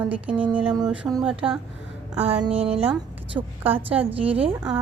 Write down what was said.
ওদিকে নিয়ে নিলাম রসুন বাটা, আর নিয়ে নিলাম কিছু কাঁচা জিরে।